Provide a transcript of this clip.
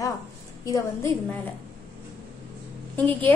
இதை வந்து இது மேலே நீங்கள்.